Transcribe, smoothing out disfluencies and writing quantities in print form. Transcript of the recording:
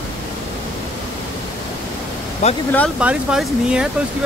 बाकी फिलहाल बारिश बारिश नहीं है तो इसकी।